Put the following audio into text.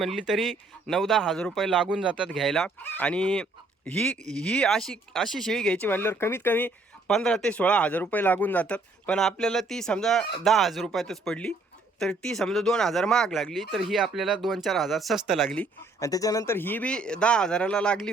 म्हणली तरी 9-10 हजार रुपये लागून जातात घ्यायला. आणि ही ही अशी अशी शेळी घ्यायची म्हणल्यावर कमीत कमी 15 ते 16 हजार रुपये लागून जातात. पण आपल्याला ती समजा 10,000 रुपयातच पडली, तर ती समजा 2,000 महाग लागली, तर ही आपल्याला 2-4 हजार स्वस्त लागली. आणि त्याच्यानंतर ही बी 10,000ला लागली.